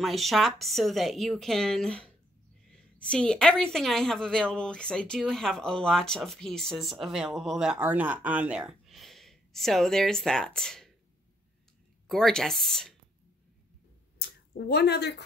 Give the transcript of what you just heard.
My shop so that you can see everything I have available, because I do have a lot of pieces available that are not on there. So there's that. Gorgeous. One other